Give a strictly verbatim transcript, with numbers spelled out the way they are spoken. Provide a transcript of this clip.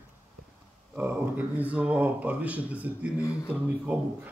Organizovao pa više desetine internih obuka.